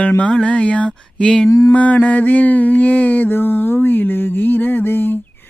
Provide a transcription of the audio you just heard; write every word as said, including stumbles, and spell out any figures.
மழையா என் மனதில் ஏதோ விழுகிறதே.